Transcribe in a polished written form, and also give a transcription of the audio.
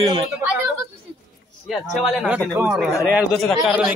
ये अच्छे वाले नागिन है। अरे यार, उधर से धक्का।